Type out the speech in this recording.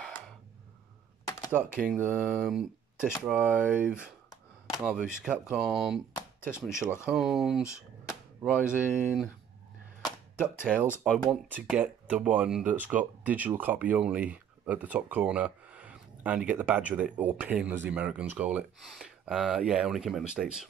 Dark Kingdom, Test Drive, Marvel vs. Capcom, Testament Sherlock Holmes, Rising, DuckTales. I want to get the one that's got digital copy only at the top corner, and you get the badge with it, or pin as the Americans call it. Yeah, it only came out in the States.